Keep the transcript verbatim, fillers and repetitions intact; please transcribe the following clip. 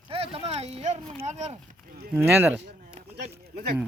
ನೇಂದ್ರ. ಹ್ಞೂ.